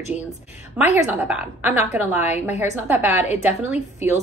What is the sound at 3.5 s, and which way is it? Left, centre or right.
Speech, left.